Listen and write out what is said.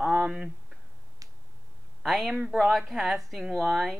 I am broadcasting live.